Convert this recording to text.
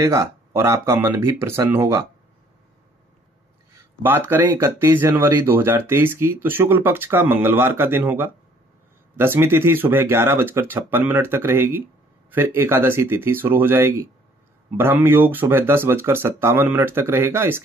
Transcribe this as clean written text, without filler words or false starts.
और आपका मन भी प्रसन्न होगा। बात करें 31 जनवरी 2023 की, तो शुक्ल पक्ष का मंगलवार का दिन होगा। दसवीं तिथि सुबह 11:56 तक रहेगी, फिर एकादशी तिथि शुरू हो जाएगी। ब्रह्म योग सुबह 10:57 तक रहेगा। इसके